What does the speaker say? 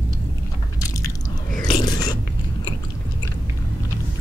(no speech)